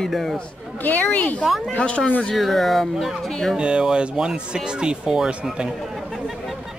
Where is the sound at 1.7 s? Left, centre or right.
Left.